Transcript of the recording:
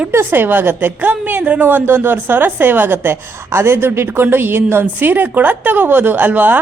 ದುಡ್ಡು ಸೇವ್ ಆಗುತ್ತೆ. ಕಮ್ಮಿ ಅಂದ್ರೂ 1-1.5 ಸಾವಿರ ಸೇವ್ ಆಗುತ್ತೆ. ಅದೇ ದುಡ್ಡು ಇಟ್ಕೊಂಡು ಇನ್ನೊಂದು ಸೀರೆ ಕೂಡ ತಗೋಬೋದು ಅಲ್ವಾ?